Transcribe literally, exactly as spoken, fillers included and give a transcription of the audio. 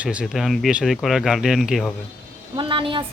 হয়েছে, তো এখন বিয়ে শাদী করার গার্ডিয়ান কে হবে? আমার নানি আছে।